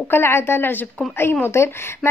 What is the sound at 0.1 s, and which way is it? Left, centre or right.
A woman's voice, left.